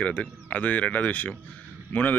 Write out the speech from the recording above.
அது ரெண்டாவது விஷயம். மூணாவது.